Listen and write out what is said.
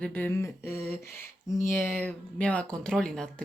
Gdybym nie miała kontroli nad tym.